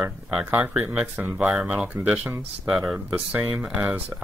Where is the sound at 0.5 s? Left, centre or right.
Right.